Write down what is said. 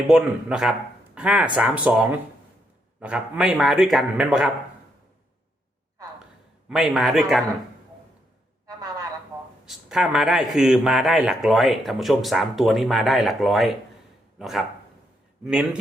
บนนะครับ532นะครับไม่มาด้วยกันแม่นบ่ครับ ค่ะ ไม่มาด้วยกัน ถ้ามามาละของ ถ้ามาได้คือมาได้หลักร้อยท่านผู้ชม3ตัวนี้มาได้หลักร้อยนะครับ เน้น